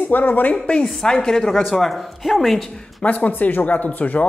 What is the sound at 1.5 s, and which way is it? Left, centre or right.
Speech, centre.